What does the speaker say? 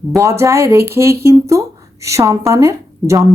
বজায় রেখেই কিন্তু সন্তানের জন্ম।